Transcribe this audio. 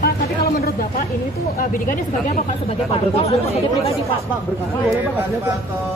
Pak, tapi kalau menurut Bapak ini tuh bidikannya sebagai apa, Pak? Sebagai parpol atau sebagai pribadi, Pak? Pak, berkasnya boleh, Pak, kasih lihat, Pak.